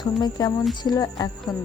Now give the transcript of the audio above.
প্রথমে কেমন ছিল এখন।